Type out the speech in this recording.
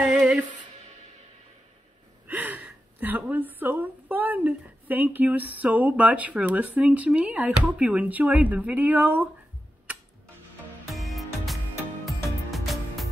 That was so fun. Thank you so much for listening to me. I hope you enjoyed the video.